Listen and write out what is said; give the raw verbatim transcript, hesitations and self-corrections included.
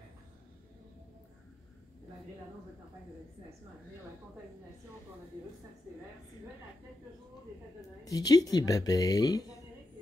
Malgré l'annonce de campagne de vaccination à venir, la contamination au coronavirus s'accélère. Sylvain, à quelques jours des fêtes de Noël. Did you see baby?